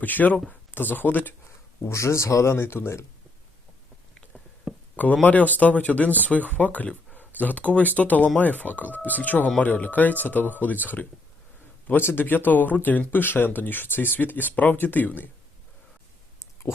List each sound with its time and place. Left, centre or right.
0.0 s speech: left
1.8 s speech: left
4.7 s a sound: centre
5.2 s speech: left
11.9 s speech: left